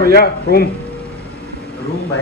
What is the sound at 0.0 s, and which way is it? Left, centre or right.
Speech, left.